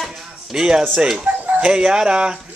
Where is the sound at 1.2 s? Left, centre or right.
Right.